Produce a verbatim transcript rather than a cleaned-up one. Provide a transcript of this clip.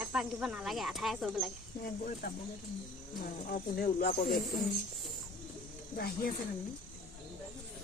পাক দিব নালাগে, আধাই কৰিব লাগে। গৈ পাবগৈ। অঁ, পোনে ওলাবগৈ। আহি আছে তাৰমানে।